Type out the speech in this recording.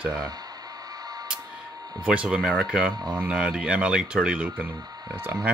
Voice of America on the ML830 loop, and I'm